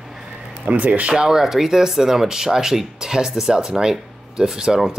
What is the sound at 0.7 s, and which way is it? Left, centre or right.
Speech, right.